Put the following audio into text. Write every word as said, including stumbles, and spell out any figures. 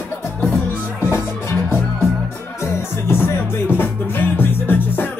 So you sound, baby. The main reason that you sound.